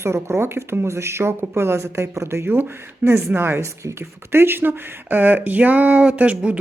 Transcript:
40 років, тому за що купила, за те й продаю. Не знаю, скільки фактично. Я теж буду.